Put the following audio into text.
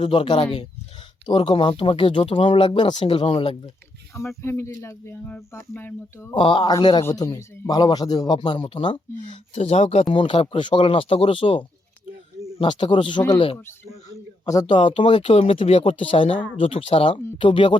দরকার আগে। তো ওরকম তোমাকে যৌথ ফ্যামিলি লাগবে না সিঙ্গেল ফ্যামিলি লাগবে? আমার ফ্যামিলি লাগবে, আমার বাপ মায়ের মতো। আগলে রাখবে তুমি, ভালোবাসা দেবে বাপ মায়ের মতো না? হ্যাঁ। তো যাই হোক, মন খারাপ করে সকালে নাস্তা করেছো? নাস্তা করেছো সকালে? করছি। আচ্ছা, তো তোমাকে কেউ এমনিতে বিয়ে করতে চায় না যৌতুক ছাড়া? কেউ বিয়ে করতে?